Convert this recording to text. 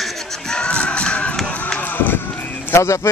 How's that feel?